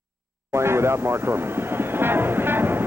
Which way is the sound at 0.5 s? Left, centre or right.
Right.